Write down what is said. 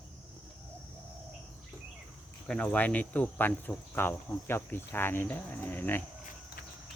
เพิ่นเอาไว้ในตู้ปันสุกเก่าของเจ้าปรีชานี่เด้อนี่นี่